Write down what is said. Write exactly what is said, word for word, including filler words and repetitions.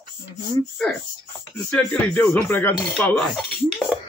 Uhum. É. Não tem aquele deusão pregado no pau lá?